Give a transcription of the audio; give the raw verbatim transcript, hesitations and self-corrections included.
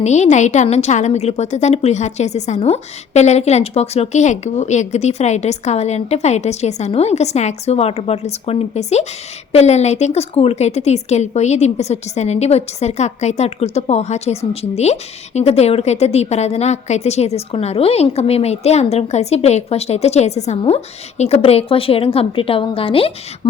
Night అన్నం చాలా మిగిలిపోతే దాన్ని పులిహార చేసేసాను. పిల్లలకి లంచ్ బాక్స్లోకి ఎగ్ ఎగ్ది ఫ్రైడ్ రైస్ కావాలి అంటే ఫ్రైడ్ రైస్ చేశాను. ఇంకా snacks, water bottles కూడా నింపేసి పిల్లల్ని అయితే ఇంకా స్కూల్కి అయితే తీసుకెళ్ళిపోయి దింపేసి వచ్చేసానండి. వచ్చేసరికి అక్క అయితే అటుకులతో పోహా చేసి ఉంచింది. ఇంకా దేవుడికైతే దీపారాధన అక్క అయితే చేసేసుకున్నారు. ఇంకా మేమైతే అందరం కలిసి బ్రేక్ఫాస్ట్ అయితే చేసేసాము. ఇంకా బ్రేక్ఫాస్ట్ చేయడం కంప్లీట్ అవ్వగానే.